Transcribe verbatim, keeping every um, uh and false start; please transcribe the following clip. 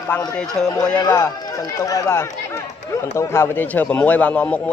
បាំងប្រទេសឈើមួយហើយបាទ បន្ទុកហើយបាទ បន្ទុកខាងប្រទេសឈើប្រាំមួយបាទ នាំមុខ។